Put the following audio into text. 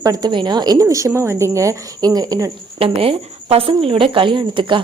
படுத்த வேணாம், என்ன விஷயமா வந்தீங்க? எங்க என்ன நம்ம பசங்களோட கல்யாணத்துக்காக.